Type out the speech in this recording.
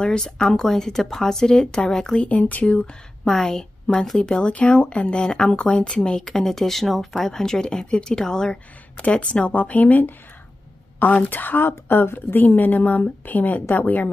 I'm going to deposit it directly into my monthly bill account, and then I'm going to make an additional $550 debt snowball payment on top of the minimum payment that we are making.